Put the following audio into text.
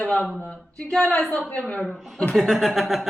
Cevabını. Çünkü hala hesaplayamıyorum.